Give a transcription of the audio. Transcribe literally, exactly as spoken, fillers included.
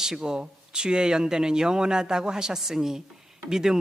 하시고 주의 연대는 영원하다고 하셨으니 믿음.